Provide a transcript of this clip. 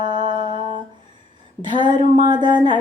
ಧರ್ಮದ.